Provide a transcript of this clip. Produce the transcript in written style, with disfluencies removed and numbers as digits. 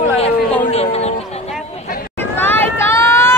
Bye.